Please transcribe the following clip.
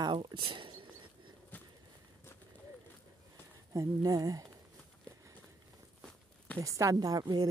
Out, and they stand out really.